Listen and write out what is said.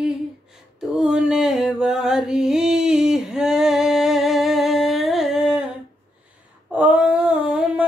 तूने वारी है। ओ।